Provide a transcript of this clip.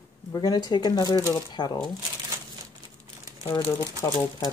We're going to take another little petal, or a little puddle petal.